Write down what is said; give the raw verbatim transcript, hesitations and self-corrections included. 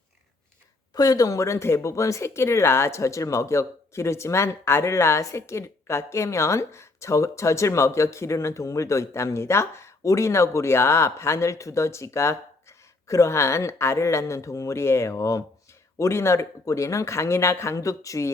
포유동물은 대부분 새끼를 낳아 젖을 먹여 기르지만 알을 낳아 새끼가 깨면 저, 젖을 먹여 기르는 동물도 있답니다. 오리너구리와 바늘 두더지가 그러한 알을 낳는 동물이에요. 오리너구리는 강이나 강둑 주위에